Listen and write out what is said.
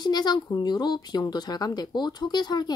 신해선 공유로 비용도 절감되고 초기 설계.